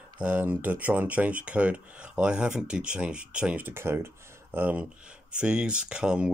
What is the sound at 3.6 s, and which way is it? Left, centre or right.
Speech, right.